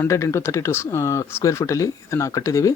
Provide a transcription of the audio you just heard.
100 into 32 square ಫೀಟಲ್ಲಿ ಇದನ್ನು ಕಟ್ಟಿದ್ದೀವಿ.